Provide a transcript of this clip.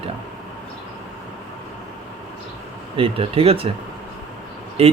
এইটা, ঠিক আছে।